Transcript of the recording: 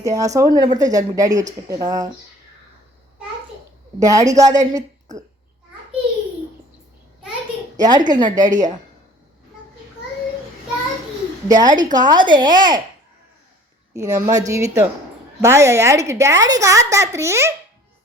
ఆ సౌండ్ వినపడితే చాలు మీ డాడీ వచ్చి పెట్టానా? డాడీ కాదండి. యాడికి వెళ్ళినాడు డాడీయా? డాడీ కాదే. ఈయనమ్మ జీవితం. బాయ్. యాడికి? డాడీ కాదు దాత్రి.